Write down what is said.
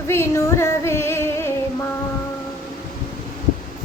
వినురవేమా.